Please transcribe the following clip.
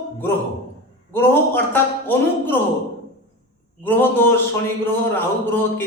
গ্রহ, গ্রহ অর্থাৎ অনুগ্রহ, গ্রহ দোষ, শনি গ্রহ, রাহু গ্রহ।